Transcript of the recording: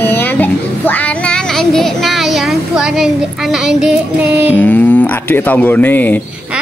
Ambek Bu Ana anak ndekne ya, Bu Ana anak ndekne. Adik tanggane.